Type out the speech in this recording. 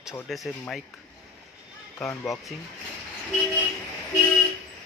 छोटे से माइक का अनबॉक्सिंग।